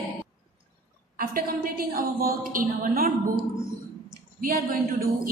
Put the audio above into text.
After completing our work in our notebook, we are going to do